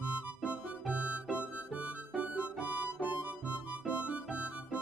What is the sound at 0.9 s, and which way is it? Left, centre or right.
Music, right.